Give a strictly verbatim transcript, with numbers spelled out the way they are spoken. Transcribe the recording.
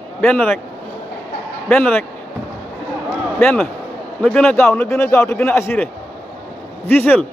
Benn rek, benn rek, benn. Na gën a gaaw, na gën a gaaw te gën a assuré. Visel.